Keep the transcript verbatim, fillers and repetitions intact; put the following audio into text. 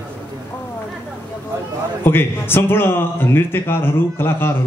Okay, सम्पूर्ण नृत्यकारहरू, कलाकारहरू।